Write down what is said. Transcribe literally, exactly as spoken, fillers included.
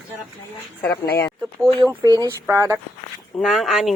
Sarap na yan. Sarap na yan. Ito po yung finished product ng aming